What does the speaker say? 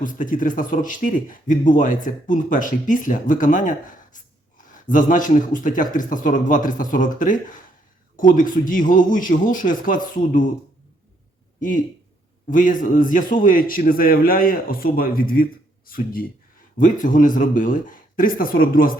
Статті 344 відбувається пункт перший після виконання зазначених у статтях 342, 343 Кодексу дій головуючий оголошує склад суду і з'ясовує, чи не заявляє особа відвід судді. Ви цього не зробили. 342.